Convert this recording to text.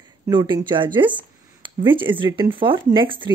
Noting charges, which is written for next 3